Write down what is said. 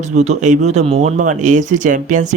তো এই ভিডিওতে মোহনবাগান এএফসি চ্যাম্পিয়ন্স।